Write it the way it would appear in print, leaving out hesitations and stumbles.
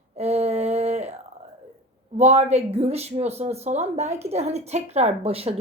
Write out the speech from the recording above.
var ve görüşmüyorsanız falan belki de hani tekrar başa